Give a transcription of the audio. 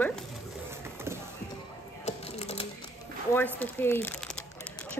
Ось такий.